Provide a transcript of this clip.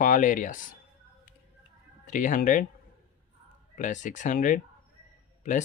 All areas 300 plus 600 plus.